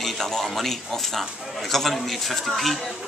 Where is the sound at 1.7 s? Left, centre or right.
Centre.